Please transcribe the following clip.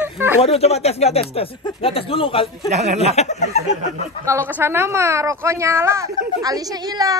Waduh, coba tes nggak tes. Nggak tes dulu kali. Janganlah. Kalau ke sana mah rokok nyala, alisnya hilang.